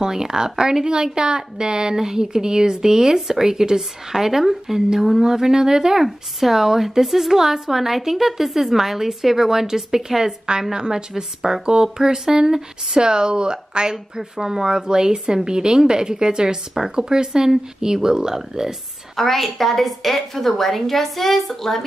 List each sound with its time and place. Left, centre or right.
0.0 s speech: right
6.0 s a woman's voice: centre
19.1 s a woman's voice: centre